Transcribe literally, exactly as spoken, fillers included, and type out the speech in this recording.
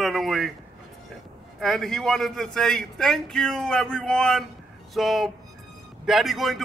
Run away. And he wanted to say thank you, everyone. So, Daddy going to.